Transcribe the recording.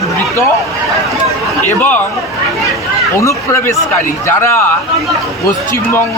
মৃত এবং অনুপ্রবেশকারী যারা পশ্চিমবঙ্গ।